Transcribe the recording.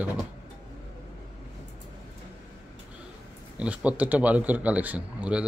এগুলো প্রত্যেকটা বারুকের কালেকশন ঘুরে।